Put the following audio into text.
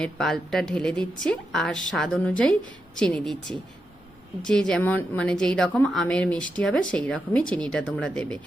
পাল্পটা ঢেলে দিচ্ছি আর স্বাদ অনুযায়ী চিনি দিচ্ছি। যে যেমন মানে যেই রকম আমের মিষ্টি হবে সেই রকমই চিনিটা তোমরা দেবে।